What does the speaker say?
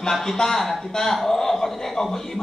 หนักกีตาร์หนักกีตาร์ เออเขาจะได้เอาเก้าอี้มา